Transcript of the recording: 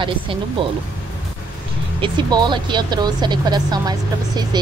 Parecendo bolo. Esse bolo aqui eu trouxe a decoração mais pra vocês verem.